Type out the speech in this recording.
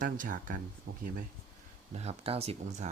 ตั้งฉากกัน โอเคไหม นะครับ 90 องศา